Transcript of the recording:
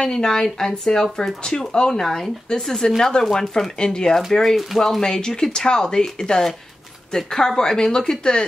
$99 on sale for $209. This is another one from India, very well made. You could tell the cardboard, I mean, look at the